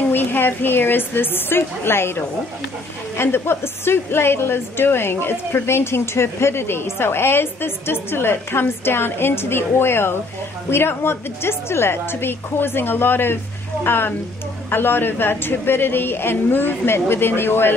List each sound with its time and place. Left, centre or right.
0.1 s a woman's voice: left